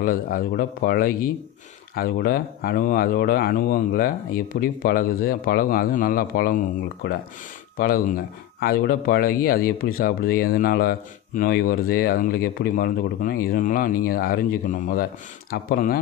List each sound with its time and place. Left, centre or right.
0.0 s speech: left